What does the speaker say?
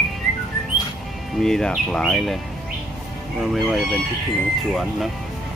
มีหลากหลายเลย ไม่ว่าจะเป็นพริกขี้หนูสวนเนาะ